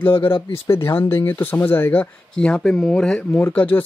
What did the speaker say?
अगर आप इस पे ध्यान देंगे तो समझ आएगा कि यहाँ पे मोर है, मोर का जो।